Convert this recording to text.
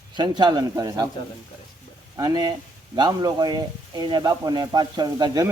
સંચાલન કરે છે આખું. સંચાલન કરે છે, બરાબર. અને ગામ લોકોએ એને બાપુને 5-6 વીઘા જમીન.